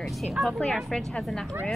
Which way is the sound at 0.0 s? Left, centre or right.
Centre.